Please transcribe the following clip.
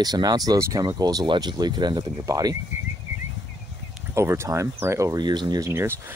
Amounts of those chemicals allegedly could end up in your body over time, right? Over years and years and years.